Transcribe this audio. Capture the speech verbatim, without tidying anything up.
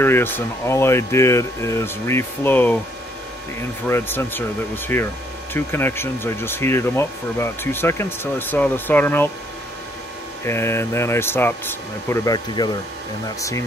Curious, and all I did is reflow the infrared sensor that was here. Two connections, I just heated them up for about two seconds till I saw the solder melt, and then I stopped and I put it back together, and that seemed